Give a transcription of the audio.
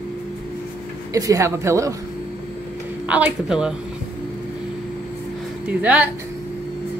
If you have a pillow. I like the pillow. Do that.